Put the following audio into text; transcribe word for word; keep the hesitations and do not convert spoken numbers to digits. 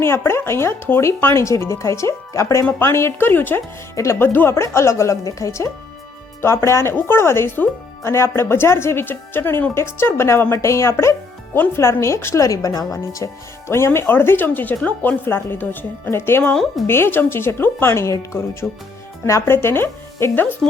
આપણે અહીંયા થોડી પાણી જેવી દેખાય છે કે આપણે એમાં પાણી એડ કર્યું છે એટલે બધું આપણે અલગ અલગ દેખાય છે. તો આપણે આને ઉકળવા દઈશું અને આપણે બજાર જેવી ચટણીનું ટેક્સચર બનાવવા માટે અહીંયા આપણે કોર્નફ્લાવરની એક સ્લરી બનાવવાની છે. તો અહીંયા મેં અડધી ચમચી જેટલો કોર્નફ્લાવર લીધો છે અને તેમાં હું બે ચમચી જેટલું પાણી એડ કરું છું અને આપણે તેને એકદમ સ્મૂથ.